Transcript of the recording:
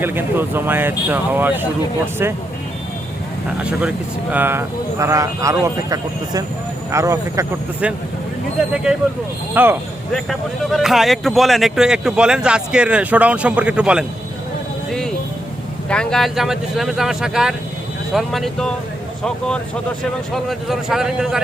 কিন্তু জমায়েত হওয়া শুরু করছে। আশা করি কিছু তারা আরও অপেক্ষা করতেছেন, আরও অপেক্ষা করতেছেন। হ্যাঁ, একটু বলেন, একটু একটু বলেন যে আজকের শোডাউন সম্পর্কে একটু বলেন। জি, টাঙ্গাইল জামাত ইসলামী জামাত শাখার সম্মানিত সকল সদস্য এবং সম্মানিত জনসাধারণকে।